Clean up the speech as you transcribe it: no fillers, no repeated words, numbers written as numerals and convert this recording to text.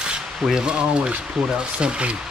We have always pulled out something.